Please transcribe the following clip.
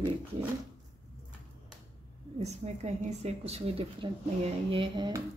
देखिए इसमें कहीं से कुछ भी डिफरेंट नहीं है। ये है।